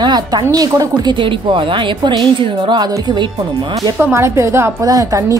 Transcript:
தண்ணியை கூட குடிக்க தேடி போகாதான். எப்போ ரெயின் சீசன் வரும் அது வரைக்கும் வெயிட் பண்ணுமா. எப்போ மழை பெய்யுதோ அப்போதான் அந்த தண்ணி.